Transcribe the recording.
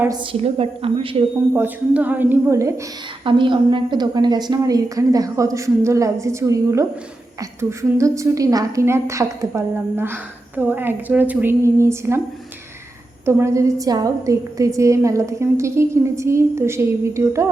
Purse ছিল, but আমার সেরকম পছন্দ হয়নি বলে আমি অন্য একটা দোকানে গেছিলাম। আর এখানে দেখো কত সুন্দর লাগছে চুড়িগুলো, এত সুন্দর চুড়ি না কিনে আর থাকতে পারলাম না। তো এক জোড়া চুড়ি নিয়ে নিয়েছিলাম। তোমরা যদি চাও দেখতে যে মেলা থেকে আমি কী কী কিনেছি, তো সেই ভিডিওটা।